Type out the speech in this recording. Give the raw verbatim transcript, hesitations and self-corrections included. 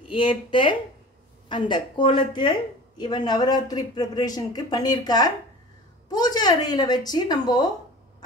ஏற்ற அந்த கோலத்தை இவன் நவராத்திரி ப்ரிப்பரேஷனுக்கு பண்ணியிருக்கார். பூஜை அறையில் வச்சு நம்ம.